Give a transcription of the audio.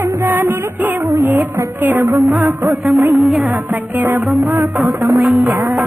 నిలిచేవు ఏ చక్కెర బొమ్మ కోసమయ్యా, చక్కెర బొమ్మ కోసమయ్యా.